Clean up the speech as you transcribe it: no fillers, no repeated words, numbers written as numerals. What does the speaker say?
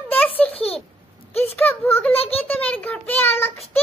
देसी खीर। किसको भूख लगी तो मेरे घर पे आ।